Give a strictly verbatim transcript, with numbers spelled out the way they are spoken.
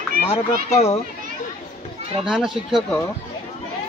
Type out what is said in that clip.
ଭାରପ୍ରାପ୍ତ ପ୍ରଧାନ ଶିକ୍ଷକ।